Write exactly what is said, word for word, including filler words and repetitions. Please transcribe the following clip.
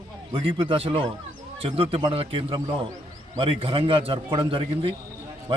ముగింపు దశలో చందుర్తి మండల కేంద్రంలో మరి ఘనంగా జరుపుకోవడం జరిగింది.